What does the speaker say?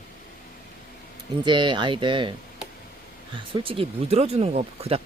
이제 아이들 솔직히 물 들어주는 거 그닥.